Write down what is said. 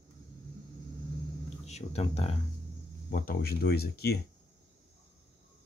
Deixa eu tentar botar os dois aqui.